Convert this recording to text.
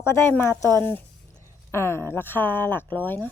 ก็ได้มาตอน ราคาหลักร้อยเนาะ